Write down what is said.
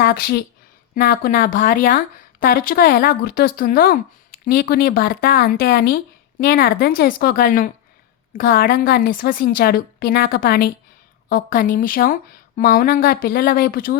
సాక్షి, నాకు నా భార్య తరచుగా ఎలా గుర్తొస్తుందో నీకు నీ భర్త అంతే అని నేను అర్థం చేసుకోగలను. గాఢంగా నిశ్వసించాడు పినాకపాణి. ఒక్క నిమిషం మౌనంగా పిల్లల వైపు.